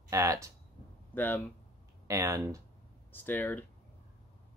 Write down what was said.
At them and stared.